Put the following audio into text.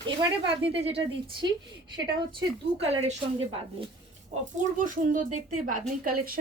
এবারে বাঁধনিতে যেটা দিচ্ছি সেটা হচ্ছে দু কালারের সঙ্গে বাঁধনি, অপূর্ব সুন্দর দেখতে বাঁধনি কালেকশন।